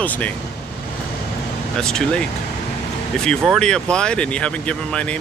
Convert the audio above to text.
Name. That's too late. If you've already applied and you haven't given my name